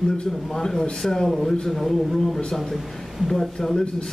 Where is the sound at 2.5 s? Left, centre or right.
Centre.